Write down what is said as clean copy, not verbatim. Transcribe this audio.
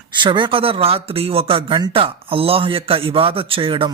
షబే ఖదర్ రాత్రి ఒక గంట అల్లాహ్ యొక్క ఇబాదత్ చేయడం.